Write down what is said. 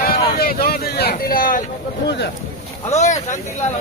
Shantilal. Hello Shantilal.